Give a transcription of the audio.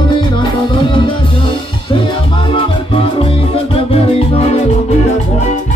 Dirán todas las muchachas, se llama Roberto Ruiz, el preferido de las muchachas.